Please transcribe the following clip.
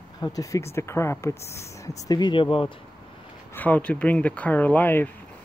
How to fix the crap. It's the video about how to bring the car alive.